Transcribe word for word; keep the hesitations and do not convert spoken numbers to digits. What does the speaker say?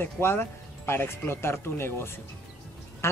Adecuada para explotar tu negocio.